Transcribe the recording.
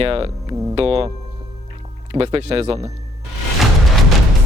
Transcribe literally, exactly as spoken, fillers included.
До безпечної зони.